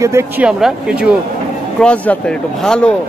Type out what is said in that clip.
দেখছি আমরা কিছু ক্রস জাতের একটু ভালো।